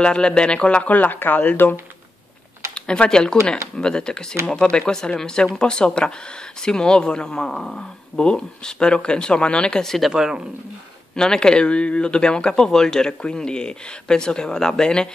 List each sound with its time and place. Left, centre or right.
0.0 s speech: centre; by 1.8 s left
2.7 s speech: centre
9.8 s speech: centre
10.1 s speech: centre
11.1 s speech: centre